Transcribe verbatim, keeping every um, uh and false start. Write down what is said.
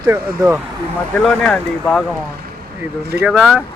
అదో ఈ మధ్యలోనే అండి ఈ భాగం ఇది ఉంది కదా.